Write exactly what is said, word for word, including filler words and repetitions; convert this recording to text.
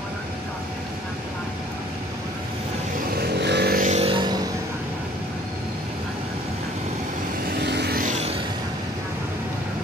(no speech)